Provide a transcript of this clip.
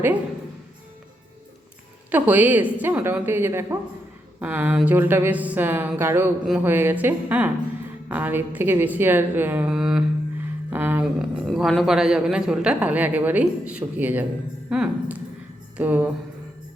তো হয়ে এসছে মোটামুটি। এই যে দেখো, ঝোলটা বেশ গাঢ় হয়ে গেছে। হ্যাঁ, আর এর থেকে বেশি আর ঘন করা যাবে না ঝোলটা, তাহলে একেবারেই শুকিয়ে যাবে। হ্যাঁ, তো।